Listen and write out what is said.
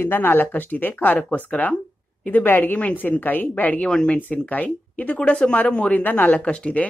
4 ಖಾರಕ್ಕೋಸ್ಕರ. ಇದು ಬ್ಯಾಡಗಿ ಮೆಣಸಿನ್ಕಾಯಿ, ಬ್ಯಾಡಗಿ ಒಣಮೆಣಸಿನ್ಕಾಯಿ, ಇದು ಕೂಡ ಸುಮಾರು 3ರಿಂದ 4.